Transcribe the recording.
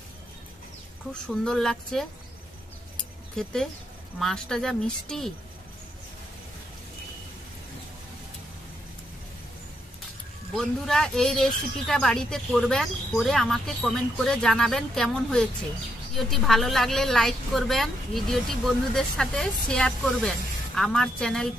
খুব সুন্দর লাগছে খেতে, মাছটা যা মিষ্টি। বন্ধুরা, এই রেসিপিটা বাড়িতে করবেন, করে আমাকে কমেন্ট করে জানাবেন কেমন হয়েছে। ভিডিওটি ভালো লাগলে লাইক করবেন, ভিডিওটি বন্ধুদের সাথে শেয়ার করবেন। আমার চ্যানেল।